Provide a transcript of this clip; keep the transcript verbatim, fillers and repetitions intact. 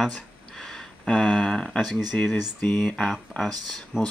Uh, as you can see, it is the app as most.